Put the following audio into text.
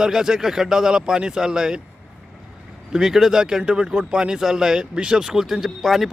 दर्गाचा एक खड्डा झाला, पाणी चाललं आहे. तुम्ही इकडे जा, कॅन्टोन्मेंट कोर्ट पाणी चाललं आहे. बिशप स्कूल त्यांचे पाणी.